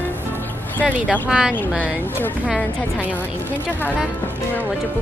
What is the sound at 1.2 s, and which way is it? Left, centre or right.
Speech, centre.